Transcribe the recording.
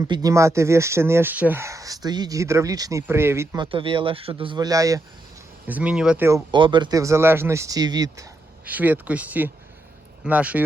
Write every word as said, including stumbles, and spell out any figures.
Піднімати вище, нижче. Стоїть гідравлічний привід мотовила, що дозволяє змінювати оберти в залежності від швидкості нашої.